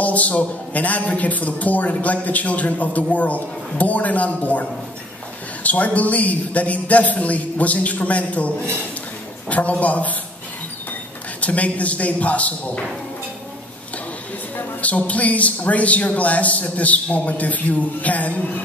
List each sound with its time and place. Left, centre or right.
0.0 s a man's voice: left
11.4 s a man's voice: left
14.6 s a man's voice: left